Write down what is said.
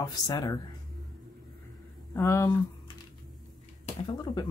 Offsetter. I have a little bit